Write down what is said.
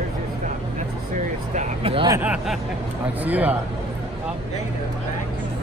There's your stop. That's a serious stop. Yeah, I see that. Dana, back.